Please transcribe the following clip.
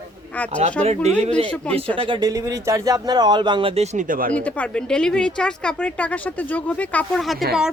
আচ্ছা, আর আপনারা ডেলিভারি 150 টাকা ডেলিভারি চার্জে আপনারা অল বাংলাদেশ নিতে পারবেন। নিতে পারবেন। ডেলিভারি চার্জ কাপড়ের টাকার সাথে যোগ হবে, কাপড় হাতে পাওয়ার।